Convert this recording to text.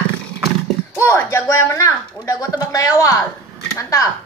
Jago yang menang. Udah gue tebak dari awal. Mantap.